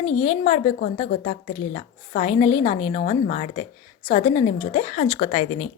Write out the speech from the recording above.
ನಾನು ಏನು ಮಾಡಬೇಕು ಅಂತ ಗೊತ್ತಾಗ್ತಿರ್ಲಿಲ್ಲ. ಫೈನಲಿ ನಾನೇನೋ ಒಂದು ಮಾಡಿದೆ. ಸೊ ಅದನ್ನು ನಿಮ್ಮ ಜೊತೆ ಹಂಚ್ಕೋತಾ ಇದ್ದೀನಿ.